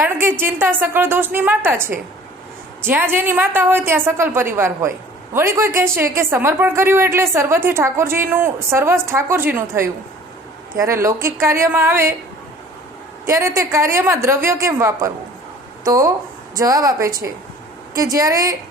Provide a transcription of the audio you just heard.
કારણ કે ચિંતા સકળ દોષની માતા છે. જ્યાં જેની માતા હોય ત્યાં સકલ પરિવાર હોય. વળી કોઈ કહેશે કે સમર્પણ કર્યું એટલે સર્વથી ઠાકોરજીનું, સર્વ ઠાકોરજીનું થયું, ત્યારે લૌકિક કાર્યમાં આવે ત્યારે તે કાર્યમાં દ્રવ્ય કેમ વાપરવું? તો જવાબ આપે છે કે જ્યારે